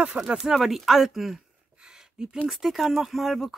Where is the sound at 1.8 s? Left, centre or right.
Centre.